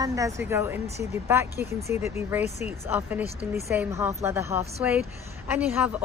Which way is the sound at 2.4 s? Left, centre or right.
Left.